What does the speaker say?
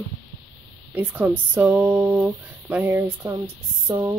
It's come so, my hair has come so